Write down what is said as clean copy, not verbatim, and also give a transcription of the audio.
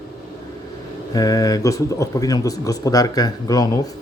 Odpowiednią gospodarkę glonów.